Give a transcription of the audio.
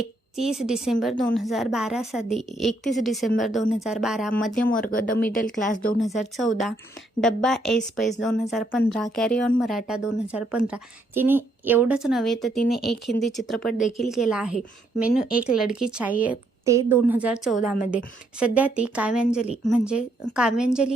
31 डिसेंबर 2012 साली, 31 डिसेंबर 2012, मध्यमवर्ग the middle class 2014, डब्बा ऐस पैस 2015, कॅरी ऑन मराठा 2015. तिने एवढंच नव्हे तर तिने एक हिंदी चित्रपट देखील केला आहे, मैनू एक लडकी चाहिए, ते 2014मध्ये. सध्या ती काव्यांजली म्हणजे काव्यांजली.